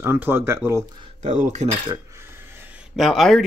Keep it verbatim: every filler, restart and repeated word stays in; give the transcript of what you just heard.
Unplug that little that little connector. Now I already